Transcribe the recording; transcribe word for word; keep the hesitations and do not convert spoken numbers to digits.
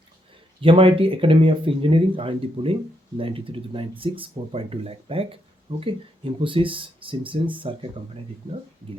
M I T Academy of Engineering, Alandi, Pune, ninety three to ninety six, four point two lakh pack. Okay, Infosys, Siemens सारख्या कंपन्या तिथनं गेल्या.